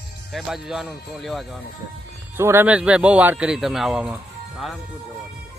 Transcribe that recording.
કઈ બાજુ જવાનું, શું લેવા જવાનું છે? શું રમેશભાઈ, બહુ વાર કરી તમે આવવામાં? સાળંગપુર જવાનું.